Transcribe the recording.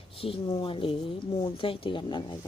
ขี้งัวหรือมูลไส้เดือนอะไร